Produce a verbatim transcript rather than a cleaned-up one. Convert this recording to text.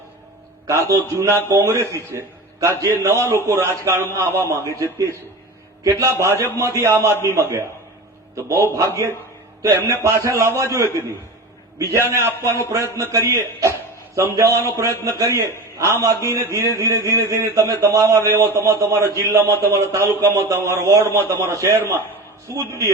કાં તો જૂના કોંગ્રેસી છે, કાં જે નવા લોકો રાજકારણમાં આવવા માંગે છે તે છે. કેટલા ભાજપમાંથી આમ આદમીમાં ગયા, તો બહુ ભાગ્ય. તો એમને પાછા લાવવા જોઈએ કે નહીં? બીજાને આપવાનો પ્રયત્ન કરીએ, સમજાવવાનો પ્રયત્ન કરીએ. આમ આદમીને ધીરે ધીરે ધીરે ધીરે તમે તમારા લેવો, તમારા તમારા જિલ્લામાં, તમારા તાલુકામાં, તમારા વોર્ડમાં, તમારા શહેરમાં શું જોઈએ?